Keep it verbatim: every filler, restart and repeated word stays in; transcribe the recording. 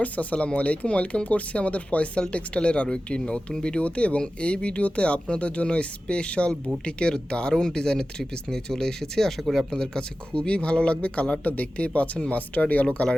আসসালামু আলাইকুম, welcome করছি আমাদের ফয়সাল টেক্সটাইলের আরও একটি নতুন ভিডিওতে। এবং এই ভিডিওতে আপনাদের জন্য স্পেশাল বুটিকের দারুণ ডিজাইনের থ্রি পিস নিয়ে চলে এসেছি। আশা করি আপনাদের কাছে খুবই ভালো লাগবে। কালারটা দেখতেই পাচ্ছেন, mustard yellow colour.